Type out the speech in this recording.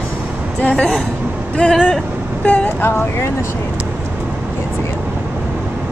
Oh, you're in the shade. Can't see it.